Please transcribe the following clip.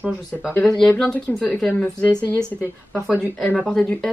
Je sais pas. Il y avait plein de trucs qu'elle me faisait essayer. C'était parfois elle m'apportait du